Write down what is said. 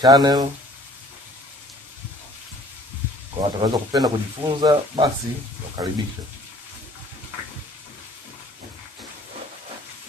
Channel. Kwa watu wanaweza kupenda kujifunza, basi wakaribisha.